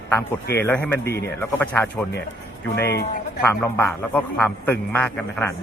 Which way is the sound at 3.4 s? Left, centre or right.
Centre.